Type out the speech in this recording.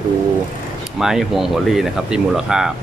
ดูไม้ห่วงหัวลี่นะครับ ที่มูลค่า